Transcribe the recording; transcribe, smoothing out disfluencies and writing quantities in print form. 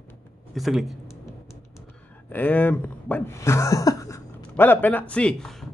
Este clic. Bueno. ¿Vale la pena? Sí.